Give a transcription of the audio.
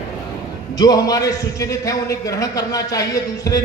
जो हमारे सुचरित हैं उन्हें ग्रहण करना चाहिए, दूसरे।